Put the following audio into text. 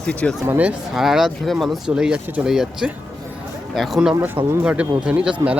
Situation, মানে সারা রাত ধরে মানুষ চলেই যাচ্ছে চলেই যাচ্ছে। এখন আমরা সঙ্গমঘাটে পৌঁছাইনি, জাস্ট মেলা।